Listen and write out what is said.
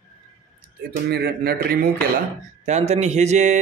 इथून मी नट रिमूव्ह केला. त्यानंतर हे जे